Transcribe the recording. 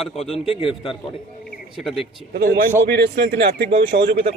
আর কজনকে গ্রেফতার করে সেটা দেখছি। দাদা, হুমায়ুন কবির এসেছিলেন, তিনি আর্থিকভাবে সহযোগিতা।